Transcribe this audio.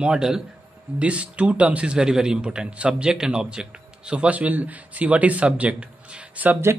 Modal, these two terms is very very important, subject and object. So first we'll see what is subject. Subject.